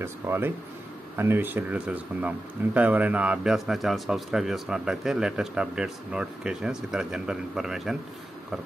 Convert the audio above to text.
చేసుకోవాలి, అన్ని విషయాలు తెలుసుకుందాం. ఇంకా ఎవరైనా అభ్యాసన ఛానల్ సబ్స్క్రైబ్ చేసుకున్నట్లయితే latest updates, notifications, ఇతర జనరల్ ఇన్ఫర్మేషన్ కొరకు.